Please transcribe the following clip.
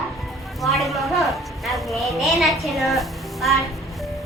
వాడి మొహం నాకు నేనే నచ్చను.